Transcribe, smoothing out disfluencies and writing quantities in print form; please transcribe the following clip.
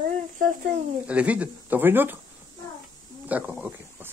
Ça fait. Elle est vide? T'en veux une autre? D'accord, ok.